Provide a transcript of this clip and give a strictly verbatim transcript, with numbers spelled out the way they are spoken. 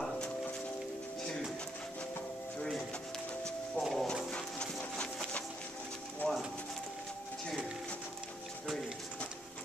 Two, three, four. One, two, three.